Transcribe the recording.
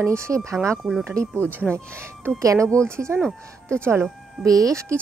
মানে সে ভাঙা কুলোটারই বোঝ নয়। তো কেন বলছি জানো তো? চলো বেশ কিছু।